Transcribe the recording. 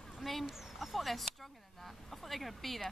I mean, I thought they're stronger than that. I thought they were going to be there.